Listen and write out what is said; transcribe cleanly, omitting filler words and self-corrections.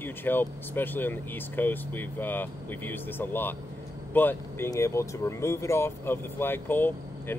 Huge help, especially on the East Coast. We've used this a lot. But being able to remove it off of the flagpole and